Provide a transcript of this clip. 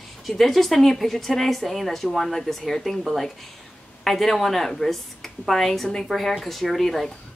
She did just send me a picture today saying that she wanted like this hair thing, but like I didn't want to risk buying something for hair because she already like